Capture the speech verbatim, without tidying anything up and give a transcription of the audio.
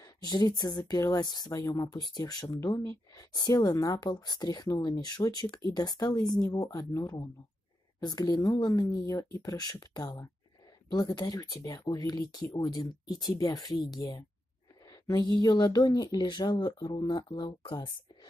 Жрица заперлась в своем опустевшем доме, села на пол, встряхнула мешочек и достала из него одну руну. Взглянула на нее и прошептала: «Благодарю тебя, о великий Один, и тебя, Фригия». На ее ладони лежала руна Лаукас.